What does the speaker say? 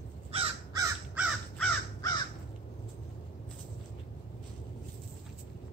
(no speech)